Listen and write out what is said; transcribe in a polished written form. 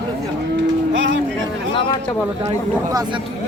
না, বাচ্চা বলো।